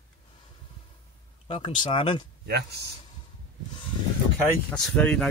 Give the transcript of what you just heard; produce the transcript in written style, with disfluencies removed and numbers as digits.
Welcome, Simon. Yes. Okay. That's very nice.